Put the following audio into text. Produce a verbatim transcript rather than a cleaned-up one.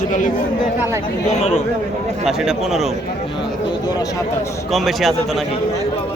পনেরো। খাসিটা পনেরো। জোড়া সাতাশ। কম বেশি আছে তো নাকি?